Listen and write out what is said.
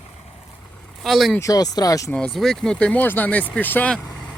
Але нічого страшного, звикнути можна не спіша.